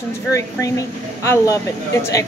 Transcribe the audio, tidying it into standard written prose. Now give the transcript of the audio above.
It's very creamy. I love it. It's excellent.